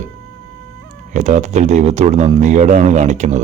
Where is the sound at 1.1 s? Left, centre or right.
Right.